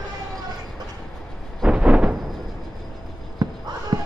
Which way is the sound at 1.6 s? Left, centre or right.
Centre.